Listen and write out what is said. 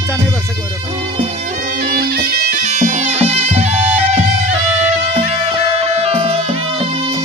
95 वर्षको उमेरमा।